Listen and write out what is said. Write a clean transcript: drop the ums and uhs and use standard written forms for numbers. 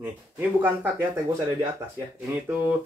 Nih, ini bukan cut ya, Tegus ada di atas ya. Ini tuh